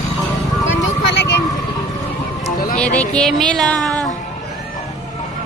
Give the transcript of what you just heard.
बंदूक वाला गेम। ये देखिए मेला।